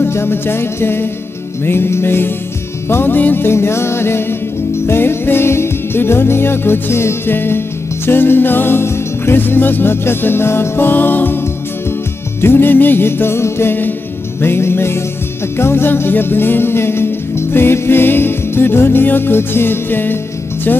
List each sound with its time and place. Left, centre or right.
0.0 s music: left